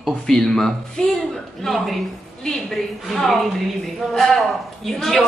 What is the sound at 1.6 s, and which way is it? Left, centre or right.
Speech, centre.